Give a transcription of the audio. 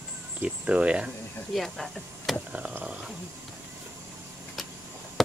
Gitu ya. Iya, Pak. Oh.